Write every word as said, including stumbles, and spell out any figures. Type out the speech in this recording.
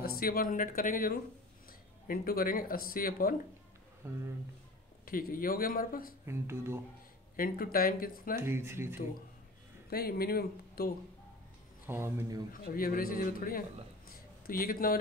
अस्सी upon hundred करेंगे जरूर, इंटू करेंगे अस्सी अपॉन, ठीक है, ये हो गया हमारे पास। इंटू दो। इंटू टाइम कितना है? Three three three. दो नहीं, मिनिमम दो। हाँ, मिनिमम। अभी एवरेज की जरूरत थोड़ी है। तो ये कितना हो?